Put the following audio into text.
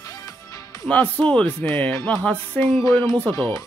まあそうですね。まあ8000超えの猛者と。